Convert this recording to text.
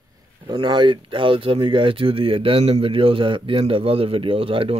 I don't know how some of you guys do the addendum videos at the end of other videos. I don't.